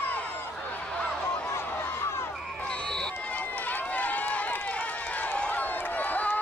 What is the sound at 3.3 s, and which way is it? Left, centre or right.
Run, left.